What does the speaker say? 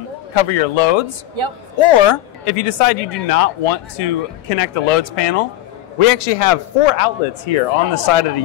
Cover your loads. Yep. Or if you decide you do not want to connect a loads panel, we actually have 4 outlets here on the side of the